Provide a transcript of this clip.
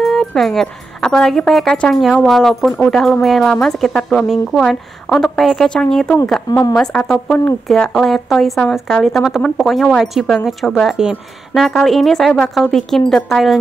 banget. Apalagi peyek kacangnya walaupun udah lumayan lama, sekitar 2 mingguan, untuk peyek kacangnya itu nggak memes ataupun nggak letoy sama sekali. Teman-teman pokoknya wajib banget cobain. Nah, kali ini saya bakal bikin detail.